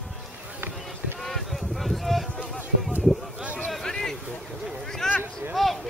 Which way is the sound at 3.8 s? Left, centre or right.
Centre.